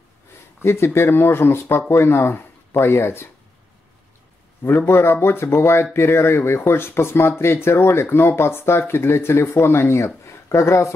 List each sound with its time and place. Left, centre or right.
0.6 s speech: left
4.6 s speech: left